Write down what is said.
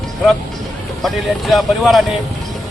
खरात पाटील यांच्या परिवाराने.